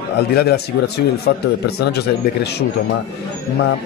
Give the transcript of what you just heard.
Al di là delle assicurazioni del fatto che il personaggio sarebbe cresciuto, ma